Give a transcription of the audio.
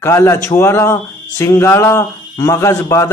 काला छुआरा, सिंगाड़ा, मगज़ बादाम।